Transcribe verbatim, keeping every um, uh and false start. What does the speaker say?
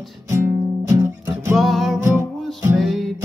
Tomorrow was made.